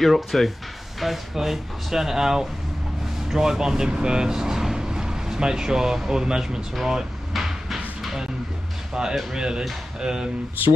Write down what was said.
You're up to? Basically, setting it out, dry bonding first to make sure all the measurements are right, and that's about it really. So